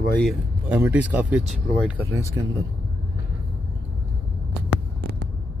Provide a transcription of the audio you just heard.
भाई एमिनिटीज़ काफ़ी अच्छी प्रोवाइड कर रहे हैं इसके अंदर।